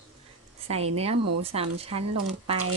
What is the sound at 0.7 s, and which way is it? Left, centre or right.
Speech, centre.